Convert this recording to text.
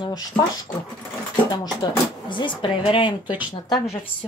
Шпажку, потому что здесь проверяем точно так же все.